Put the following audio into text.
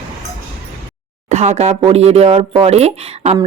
ধাগা পরিয়ে দেওয়ার পরে আমরা।